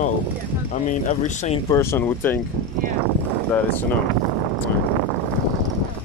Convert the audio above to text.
I mean, every sane person would think that it's a no. Right.